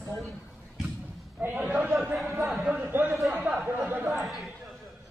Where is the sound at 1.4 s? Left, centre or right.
Right.